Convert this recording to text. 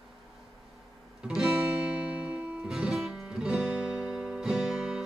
(no speech)